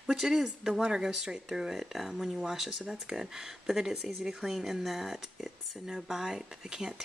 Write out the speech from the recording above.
Which it is, the water goes straight through it when you wash it, so that's good. But that it's easy to clean and that it's a no bite. They can't